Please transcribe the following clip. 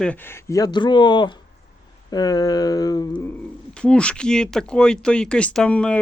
Ядро пушки такої-то якесь там.